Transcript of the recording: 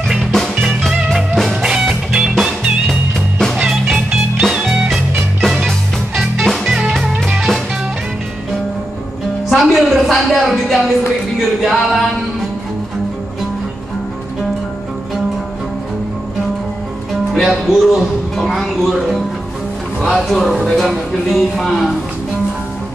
Sambil bersandar di tiang listrik pinggir jalan, melihat buruh, penganggur, pelacur, pedagang kaki lima.